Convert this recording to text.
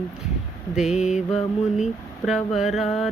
దేవముని ప్రవరా.